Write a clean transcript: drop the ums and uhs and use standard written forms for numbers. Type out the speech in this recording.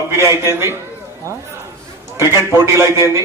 పంపిణీ అయితేంది, క్రికెట్ పోటీలు అయితేంది.